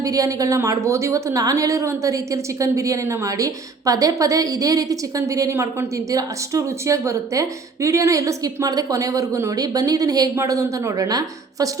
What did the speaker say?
ಬಿರಿಯಾನಿಗಳನ್ನ ಮಾಡ್ಬೋದು. ಇವತ್ತು ನಾನು ಹೇಳಿರುವಂಥ ರೀತಿಯಲ್ಲಿ ಚಿಕನ್ ಬಿರಿಯಾನಿನ ಮಾಡಿ ಪದೇ ಪದೇ ಇದೇ ರೀತಿ ಚಿಕನ್ ಬಿರಿಯಾನಿ ಮಾಡ್ಕೊಂಡು ತಿಂತೀರ, ಅಷ್ಟು ರುಚಿಯಾಗಿ ಬರುತ್ತೆ. ವಿಡಿಯೋನ ಎಲ್ಲೂ ಸ್ಕಿಪ್ ಮಾಡದೆ ಕೊನೆವರೆಗೂ ನೋಡಿ. ಬನ್ನಿ, ಇದನ್ನು ಹೇಗೆ ಮಾಡೋದು ಅಂತ ನೋಡೋಣ. ಫಸ್ಟು.